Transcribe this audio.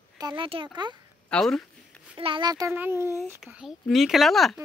तला ठेवकर और लाला तो ना नहीं कहे। नहीं खिलाला।